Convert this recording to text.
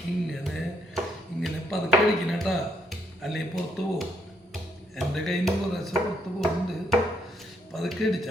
ഇങ്ങനെ ഇങ്ങനെ പതുക്കെ അടിക്കണേട്ടാ, അല്ലെങ്കിൽ പുറത്ത് പോകും. എന്റെ കയ്യിൽ നിന്ന് കുറേശ്ശെ പുറത്ത് പോകുന്നുണ്ട്. പതുക്കെ അടിച്ചാൽ.